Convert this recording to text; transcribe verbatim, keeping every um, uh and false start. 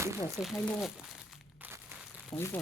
อีฝนซื้อให้ลูก ของอีฝน